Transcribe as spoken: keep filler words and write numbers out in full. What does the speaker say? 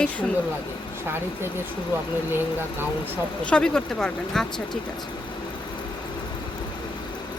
সুন্দর লাগে। শাড়ি থেকে শুরু আপনার লেহেঙ্গা, গাউন সব করতে সবই করতে পারবেন। আচ্ছা, ঠিক আছে।